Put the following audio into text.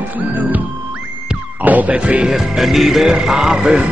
Altijd weer een nieuwe haven.